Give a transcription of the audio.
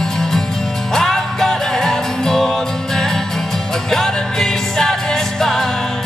I've gotta have more than that. I've gotta be satisfied.